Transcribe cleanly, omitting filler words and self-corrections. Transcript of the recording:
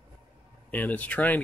And it's trying to